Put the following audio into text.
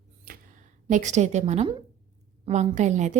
next అయితే మనం వంకాయలను అయితే